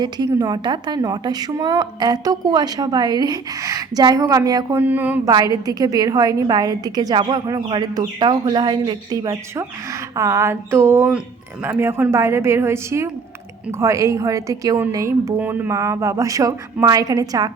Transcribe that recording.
ঠিক 9টা, তাই 9টার সময় এত কুয়াশা বাইরে। যাই হোক, আমি এখন বাইরের দিকে বের হয়নি, বাইরের দিকে যাব। এখনও ঘরের দোরটাও খোলা হয়নি, দেখতেই পাচ্ছ। তো আমি এখন বাইরে বের হয়েছি। এই ঘরেতে কেউ নেই, বোন, মা, বাবা সব। মা এখানে চা।